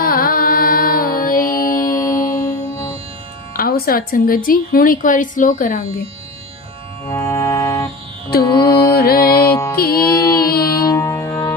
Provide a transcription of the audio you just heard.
आओ साध संगत जी, हुण एक बारी स्लो करांगे। तुर की।